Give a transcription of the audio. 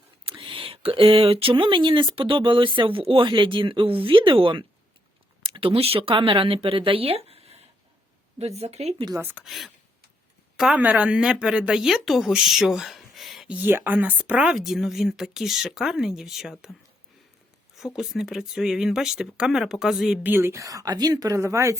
Чому мені не сподобалося в огляді у відео? Тому що камера не передає. Доць, закрий, будь ласка. Камера не передає того, що є, а насправді, ну, він такий шикарний, дівчата. Фокус не працює. Він, бачите, камера показує білий, а він переливається.